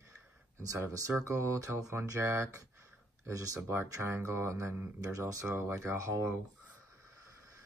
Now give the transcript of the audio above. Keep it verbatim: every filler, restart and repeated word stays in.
Inside of a circle, telephone jack is just a black triangle, and then there's also like a hollow.